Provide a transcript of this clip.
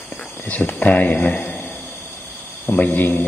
ที่สุดท้ายเห็นไหม มายิง